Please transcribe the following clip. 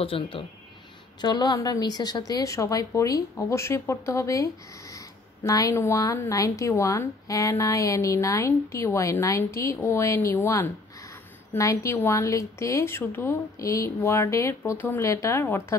পর্যন্ত। চলো আমরা মিসের সাথে সবাই পড়ি। অবশ্যই পড়তে হবে। 9 1 91, NINE 9 TY 90 ONE 1। 91 লিখতে শুধু এই ওয়ার্ডের প্রথম লেটার অর্থাৎ।